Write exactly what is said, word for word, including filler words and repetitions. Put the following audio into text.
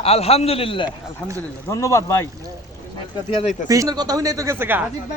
আলহামদুলিল্লাহ, আলহামদুলিল্লাহ, ধন্যবাদ ভাই। একটা দিয়া যাইতাছে। আপনার কথা হই নাই তো গেছে গা।